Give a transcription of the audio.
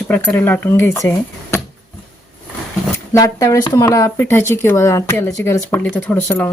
प्रकारे लाटून घ्यायचे आहे. लाटता वेळेस तुम्हाला पिठाची किंवा तेलाची गरज पडली तर थोडंसं लावून.